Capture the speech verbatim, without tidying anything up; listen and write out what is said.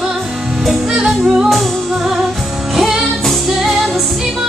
My living room. I can't stand to see my.